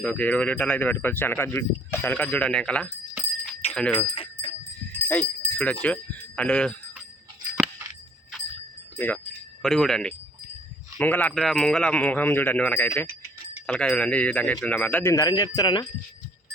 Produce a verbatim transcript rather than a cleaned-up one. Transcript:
Okay, ఇరవై లీటర్లు అయితే పెట్టుకోవచ్చు. వెనక చూ- వెనక చూడండి వెనకాల. అండ్ చూడొచ్చు. అండ్ ఇక పొడి చూడండి, ముంగల అట్లా ముంగల ముఖం చూడండి. మనకైతే తలకాయ చూడండి, ఈ విధంగా అవుతుందన్నమాట. దీని ధర ఏం చెప్తారన్నా?